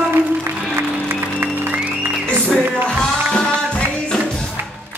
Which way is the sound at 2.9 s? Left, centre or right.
Centre.